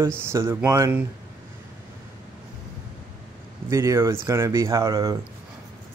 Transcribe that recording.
So the one video is going to be how to